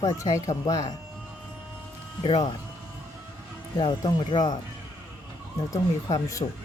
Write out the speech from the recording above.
ก็ใช้คำว่า รอด เราต้องรอด เราต้องมีความสุข